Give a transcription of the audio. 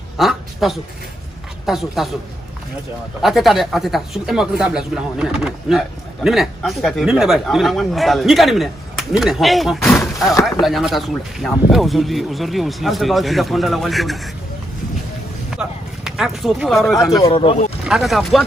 Han, taa so. Taa so, taa so. A tɛ taa dɛ, a tɛ taa. Sugu, e ma ko taa bila sugu la, hɔn, nin minɛ, nin minɛ, nin minɛ. Nin minɛ bayi, nin minɛ. N'i ka nin minɛ, nin minɛ, hɔn, hɔn. Ayiwa, a ye bila ɲɛ, an ka taa sugu la. Ɲaamu. Aujourd'hui aussi, A bɛ se k'aw sigi ka fɔnda la walidenw na. A sogotigiw ka yɔrɔ ye fan bɛɛ. A ka taa guwan.